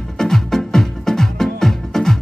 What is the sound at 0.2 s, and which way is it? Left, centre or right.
Music, centre.